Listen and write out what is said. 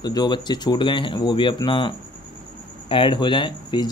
तो जो बच्चे छूट गए हैं वो भी अपना ऐड हो जाएं, फीस।